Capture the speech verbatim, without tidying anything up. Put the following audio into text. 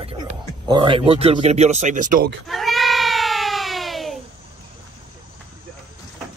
All right, we're good. We're gonna be able to save this dog. Hooray!